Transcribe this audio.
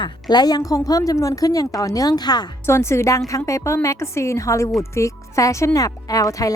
และยังคงเพิ่มจำนวนขึ้นอย่างต่อเนื่องค่ะ ส่วนสื่อดังทั้ง Paper Magazine Hollywood Fix Fashion App Elle Thailand.